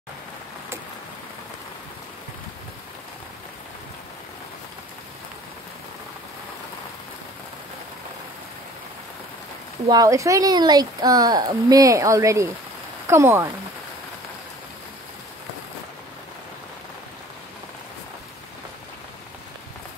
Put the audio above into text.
Wow, it's raining like May already. Come on.